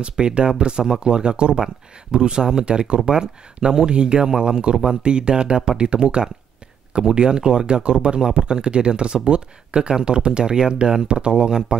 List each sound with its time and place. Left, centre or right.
0.0 s speech: right